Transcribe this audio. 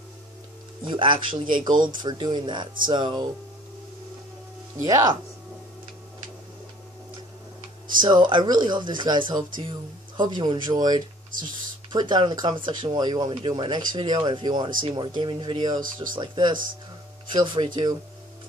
You actually get gold for doing that, so yeah. So I really hope this guys helped you. Hope you enjoyed. So put down in the comment section what you want me to do in my next video, and if you want to see more gaming videos just like this, feel free to.